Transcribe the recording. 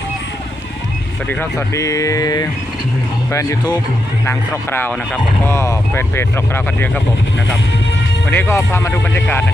สวัสดีครับ สวัสดี แฟน YouTube หนังตรอกกราวนะครับแล้วก็แฟนเพจตรอกกราวกันเรียงครับผมนะครับ วันนี้ก็พามาดูบรรยากาศนะ